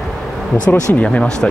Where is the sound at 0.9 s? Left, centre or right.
Left.